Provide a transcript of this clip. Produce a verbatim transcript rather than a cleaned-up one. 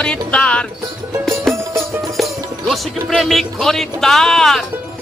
খরিদ্দার, রসিক প্রেমিক খরিদ্দার।